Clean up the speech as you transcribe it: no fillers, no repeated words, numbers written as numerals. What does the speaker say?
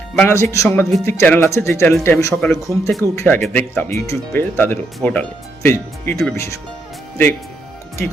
বাংলাদেশে একটি সংবাদ ভিত্তিক চ্যানেল আছে, যে চ্যানেলটি আমি সকালে ঘুম থেকে উঠে আগে দেখতাম ইউটিউবে, তাদের পোর্টালে, ফেসবুক, ইউটিউবে বিশেষ করে, যে কি।